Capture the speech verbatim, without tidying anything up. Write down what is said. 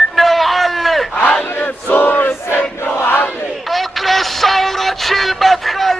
وعلي علي في سور السجن وعلي. بكرة الثورة تشيل ما تخلي.